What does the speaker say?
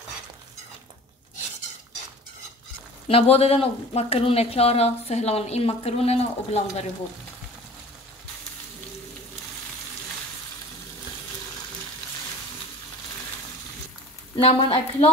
När både den och makaronerna är klara så häller man in makaronerna och blandar ihop. När man är klar.